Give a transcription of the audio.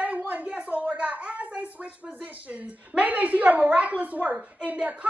Day one, yes, oh Lord God, as they switch positions, may they see your miraculous work in their